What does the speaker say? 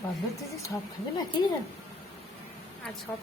বাবলু তুই সব খাবে নাকি? আর সব।